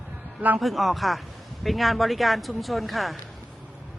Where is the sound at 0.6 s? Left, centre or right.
Centre.